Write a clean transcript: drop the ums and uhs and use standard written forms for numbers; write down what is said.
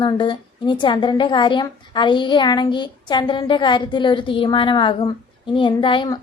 ഇനി ചന്ദ്രന്റെ കാര്യം അറിയുകയാണെങ്കിൽ ചന്ദ്രന്റെ കാര്യത്തിൽ ഒരു തീരുമാനമാകും. ഇനി എന്തായി?